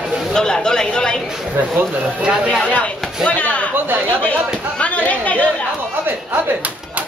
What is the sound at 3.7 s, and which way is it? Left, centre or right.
Speech, right.